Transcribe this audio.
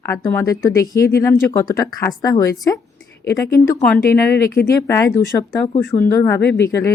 আর তোমাদের তো দেখিয়ে দিলাম যে কতটা খাস্তা হয়েছে। এটা কিন্তু কন্টেইনারে রেখে দিয়ে প্রায় 2 সপ্তাহ খুব সুন্দরভাবে বিকেলে।